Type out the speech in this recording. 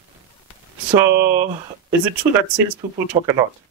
So, is it true that salespeople talk a lot?